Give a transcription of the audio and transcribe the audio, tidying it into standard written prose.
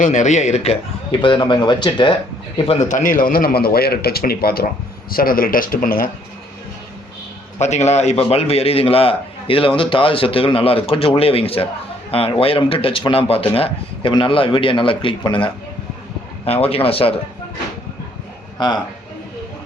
நிறைய இருக்குது. இப்போ இதை நம்ம இங்கே வச்சுட்டு இப்போ இந்த தண்ணியில் வந்து நம்ம அந்த ஒயரை டச் பண்ணி பார்த்துறோம் சார். அதில் டெஸ்ட் பண்ணுங்கள். பார்த்தீங்களா? இப்போ பல்பு எரியுதுங்களா? இதில் வந்து தாது சத்துக்கள் நல்லா இருக்குது. கொஞ்சம் உள்ளே வைங்க சார். ஒயரை மட்டும் டச் பண்ணாமல் பார்த்துங்க. இப்போ நல்லா வீடியோ நல்லா கிளிக் பண்ணுங்கள். ஓகேங்களா சார்? ஆ.